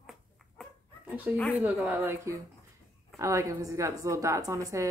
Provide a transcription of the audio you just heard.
Actually, you do look a lot like you. I like him because he's got those little dots on his head.